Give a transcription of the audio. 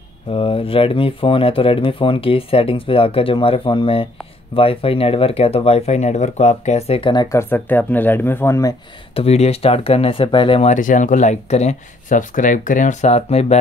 Redmi phone है तो Redmi phone की सेटिंग्स पे जाकर जो हमारे फ़ोन में वाईफाई नेटवर्क है तो वाईफाई नेटवर्क को आप कैसे कनेक्ट कर सकते हैं अपने रेडमी फ़ोन में। तो वीडियो स्टार्ट करने से पहले हमारे चैनल को लाइक करें, सब्सक्राइब करें और साथ में बेल।